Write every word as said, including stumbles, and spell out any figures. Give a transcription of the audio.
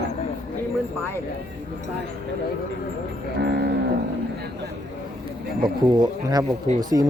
สี่หมื่นไป บักคูนะครับบักคูสี่